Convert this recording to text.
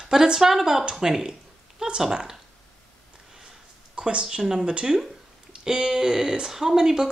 But it's round about 20. Not so bad. Question number 2 is, how many books